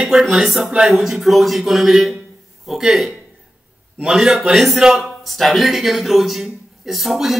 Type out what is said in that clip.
ଆଡିକ୍ୱେଟ୍ money supply ହଉଛି, flow ହଉଛି ଇକୋନୋମିରେ, okay, ମନିର କରେନ୍ସିର stability କେମିତି ରହୁଛି, ଏ ସବୁ।